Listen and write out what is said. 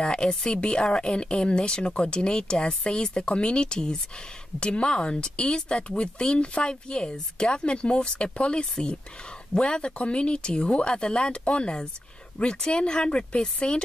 A CBRNM national coordinator says the community's demand is that within 5 years, government moves a policy where the community, who are the landowners, retain 100%